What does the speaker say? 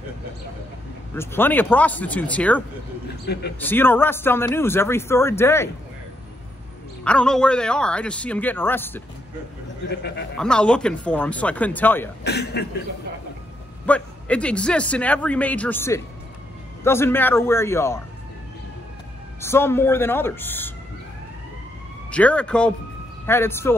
There's plenty of prostitutes here. See an arrest on the news every third day. I don't know where they are. I just see them getting arrested. I'm not looking for them, so I couldn't tell you. But it exists in every major city. Doesn't matter where you are. Some more than others. Jericho had its fill.